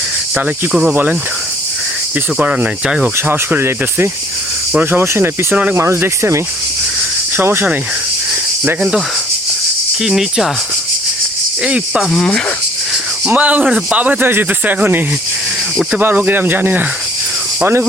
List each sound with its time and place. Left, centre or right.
2.4 s speech: right
10.0 s speech: centre
11.6 s speech: centre
12.1 s speech: centre
13.2 s speech: right